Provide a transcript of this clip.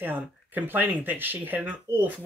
Town, complaining that she had an awful